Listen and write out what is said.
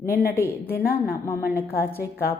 నిన్నటి దినాన మమ్మల్ని కాచి.